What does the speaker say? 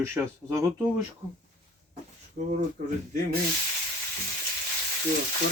Зараз заготовочку. Сковородка вже димить. Все.